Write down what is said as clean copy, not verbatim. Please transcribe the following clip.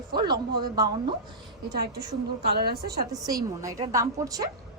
4, লম্বা হবে 52। এটা একটা সুন্দর কালার আছে, সাথে সেম ওড়না। এটার দাম পড়ছে?